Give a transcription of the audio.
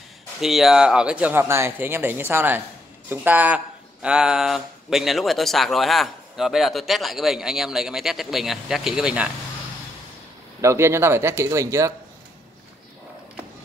Thì ở cái trường hợp này thì anh em để như sau này. Chúng ta bình này lúc này tôi sạc rồi ha. Rồi bây giờ tôi test lại cái bình, anh em lấy cái máy test cái bình này, test kỹ cái bình này. Đầu tiên chúng ta phải test kỹ cái bình trước.